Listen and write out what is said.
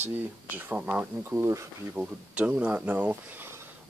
Which is front mountain cooler for people who do not know.